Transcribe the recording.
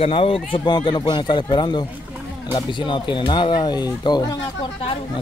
Ganado supongo que no pueden estar esperando. En la piscina no tiene nada y todo.